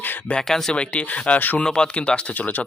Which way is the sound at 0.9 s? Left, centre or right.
Left.